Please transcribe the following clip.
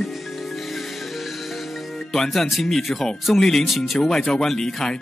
短暂亲密之后，宋丽玲请求外交官离开。